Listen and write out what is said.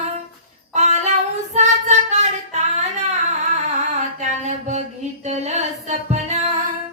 पाला उसाचा काढताना त्यानं बघितलं सपना.